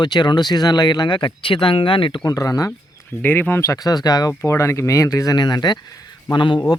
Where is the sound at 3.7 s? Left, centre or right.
Left.